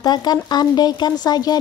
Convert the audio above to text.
Mengatakan andaikan saja.